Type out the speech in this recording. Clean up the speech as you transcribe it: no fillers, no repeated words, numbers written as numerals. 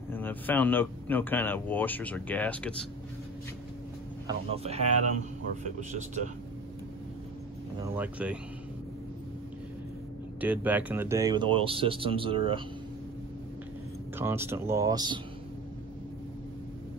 And I've found no kind of washers or gaskets. I don't know if it had them or if it was just a, you know, like they did back in the day with oil systems that are a constant loss.